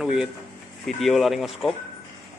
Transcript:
With video laryngoscope.